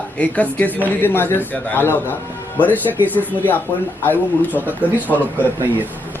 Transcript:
एकाच केसमध्ये ते माझ्या आला होता. बऱ्याचशा केसेसमध्ये आपण IO म्हणून स्वतः कधीच फॉलोअप करत नाहीयेत.